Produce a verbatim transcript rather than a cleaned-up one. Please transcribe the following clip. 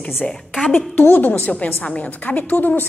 Quiser. Cabe tudo no seu pensamento, cabe tudo no seu